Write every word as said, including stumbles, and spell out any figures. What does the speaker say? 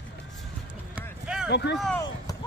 Go, Chris.